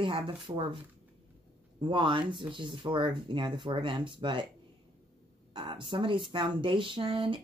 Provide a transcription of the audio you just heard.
We have the Four of Wands, which is the Four of, you know, the Four of Imps, but somebody's foundation.